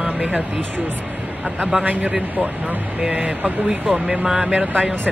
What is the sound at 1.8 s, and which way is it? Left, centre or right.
Speech, right.